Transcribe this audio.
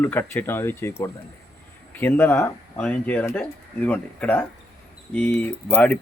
Cut చేయటం అవి చేయకూడదండి. కిందన మనం ఏం చేయాలంటే ఇదిగోండి ఇక్కడ ఈ వాడి.